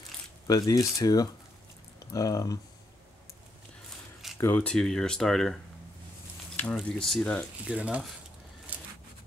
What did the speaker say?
But these two go to your starter. I don't know if you can see that good enough.